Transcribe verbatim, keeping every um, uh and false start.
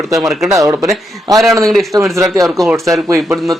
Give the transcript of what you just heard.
മറക്കണ്ട. അതോടൊപ്പം തന്നെ ആരാണ് നിങ്ങളുടെ ഇഷ്ടം മത്സരാർത്ഥി, അവർക്ക് ഹോട്ട്സ്റ്റാറിൽ പോയി ഇപ്പോൾ.